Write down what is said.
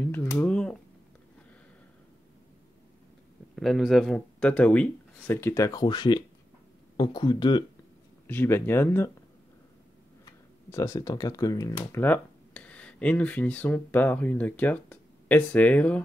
Toujours. Là, nous avons Tatawi, celle qui était accrochée au cou de Jibanyan. Ça, c'est en carte commune, donc là. Et nous finissons par une carte SR.